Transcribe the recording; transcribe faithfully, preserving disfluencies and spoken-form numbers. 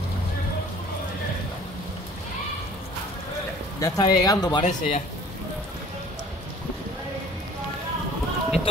Ya está llegando, parece ya. Esto